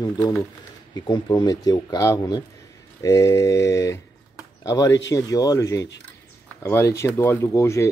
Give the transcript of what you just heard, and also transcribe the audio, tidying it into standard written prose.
Um dono que comprometeu o carro, né? A varetinha de óleo, gente. A varetinha do óleo do Gol